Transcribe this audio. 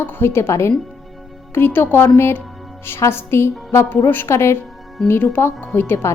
হইতে পারেন, কৃতকর্মের শাস্তি বা পুরস্কারের নিরূপক হইতে পারেন।